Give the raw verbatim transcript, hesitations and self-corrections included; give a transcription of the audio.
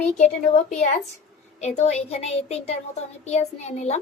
আমি কেটে নেবো পেঁয়াজ। এ তো এখানে এই তিনটার মতো আমি পেঁয়াজ নিয়ে নিলাম।